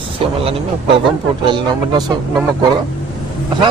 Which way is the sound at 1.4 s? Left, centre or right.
Centre.